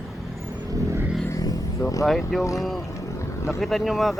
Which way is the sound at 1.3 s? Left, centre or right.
Left.